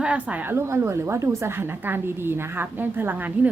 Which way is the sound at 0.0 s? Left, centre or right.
Centre.